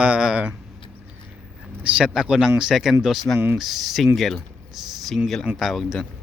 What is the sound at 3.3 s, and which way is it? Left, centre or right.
Speech, left.